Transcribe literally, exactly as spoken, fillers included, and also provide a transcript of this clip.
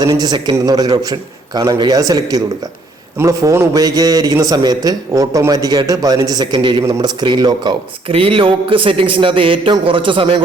പതിനഞ്ച് സെക്കൻഡ് എന്ന് പറഞ്ഞൊരു ഓപ്ഷൻ കാണാൻ കഴിയും. അത് സെലക്ട് ചെയ്ത് കൊടുക്കുക. നമ്മൾ ഫോൺ ഉപയോഗിക്കാതിരിക്കുന്ന സമയത്ത് ഓട്ടോമാറ്റിക്കായിട്ട് പതിനഞ്ച് സെക്കൻഡ് കഴിയുമ്പോൾ നമ്മുടെ സ്ക്രീൻ ലോക്ക് ആവും. സ്ക്രീൻ ലോക്ക് സെറ്റിംഗ്സിനകത്ത് ഏറ്റവും കുറച്ച് സമയം.